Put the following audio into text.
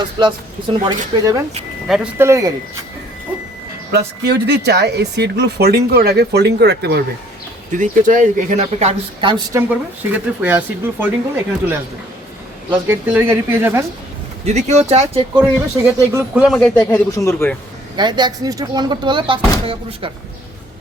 Plus পিছনে body kit পেয়ে যাবেন। গাড়িটা হচ্ছে তেলের গাড়ি। প্লাস কেউ যদি চায় এই সিটগুলো ফোল্ডিং করে রাখবে, ফোল্ডিং করে রাখতে পারবে। যদি কেউ চায় এখানে আপনি কার্ভ সিস্টেম করবে, সেক্ষেত্রে সিটগুলো ফোল্ডিং করলে এখানে চলে আসবে। প্লাস গাড়ি তেলের গাড়ি পেয়ে যাবেন। যদি কেউ চায় চেক করে নেবে, সেক্ষেত্রে এগুলো খুলে আমার গাড়িতে দেখাই দেবো সুন্দর করে। গাড়িতে অ্যাক্সিডেন্ট প্রমাণ করতে পারলে 5 লাখ টাকা পুরস্কার।